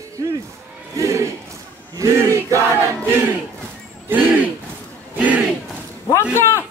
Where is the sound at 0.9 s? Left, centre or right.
Right.